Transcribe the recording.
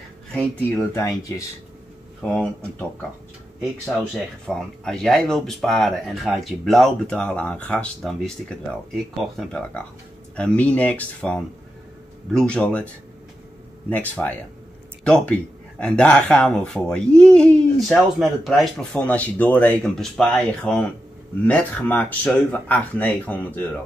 Geen tierlantijntjes, gewoon een topkacheltje. Ik zou zeggen van, als jij wil besparen en gaat je blauw betalen aan gas, dan wist ik het wel. Ik kocht een pelletkachel. Een MiNext van Blue Solid Nextfire. Toppie. En daar gaan we voor. Jee. Zelfs met het prijsplafond, als je doorrekent, bespaar je gewoon met gemak 7, 8, 900 euro.